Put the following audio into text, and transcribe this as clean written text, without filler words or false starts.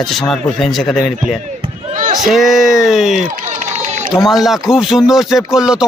আছে সোনারপুর ফ্রেন্ডস একাডেমির player. Save, তমালদা খুব সুন্দর সেভ করলো।